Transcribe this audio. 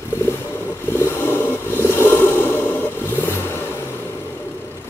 (no speech)